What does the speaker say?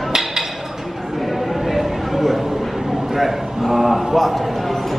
2, 3, 4.